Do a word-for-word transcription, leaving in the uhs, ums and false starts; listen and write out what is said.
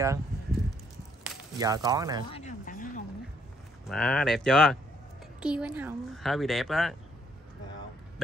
Giờ có nè. Có anh Hồng tặng anh Hồng á. Đó, đẹp chưa? Kêu anh Hồng. Hơi bị đẹp đó.